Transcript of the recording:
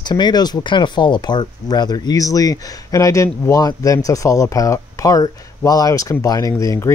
Tomatoes will kind of fall apart rather easily, and I didn't want them to fall apart while I was combining the ingredients.